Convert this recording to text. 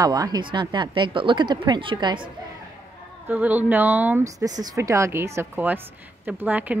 He's not that big, but look at the prints, you guys. The little gnomes. This is for doggies, of course. The black and